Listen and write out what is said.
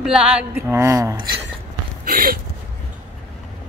Vlog. Oh.